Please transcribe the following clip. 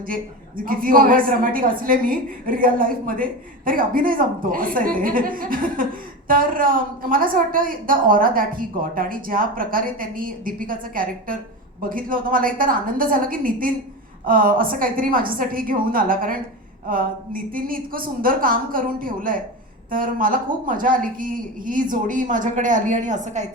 म्हणजे किती course. Over dramatic असले मी रिअल लाईफमध्ये तरी अभिनय जमतो, असं आहे ते. तर मला असं वाटतं the aura that he got आणि ज्या प्रकारे त्यांनी दीपिकाचं कॅरेक्टर बघितलं होतं, मला एकतर आनंद झाला की नितीन असं काहीतरी माझ्यासाठी घेऊन आला, कारण नितीननी इतकं सुंदर काम करून ठेवलंय. तर मला खूप मजा आली की ही जोडी माझ्याकडे आली आणि असं काहीतरी.